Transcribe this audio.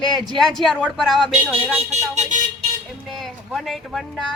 એટલે જ્યાં જ્યાં રોડ પર આવા બહેનો હેરાન થતા હોય એમને 181ના.